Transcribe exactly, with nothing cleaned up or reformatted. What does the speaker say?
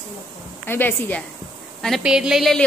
અહીં બેસી જા અને પેટ લઈ લે.